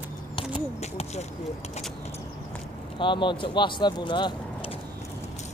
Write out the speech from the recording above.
We'll check it. I'm on to last level now.